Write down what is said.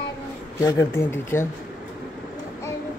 क्या करती हैं टीचर?